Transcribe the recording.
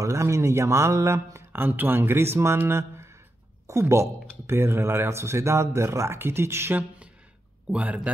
Lamine Yamal, Antoine Griezmann, Kubo per la Real Sociedad, Rakitic. Guarda.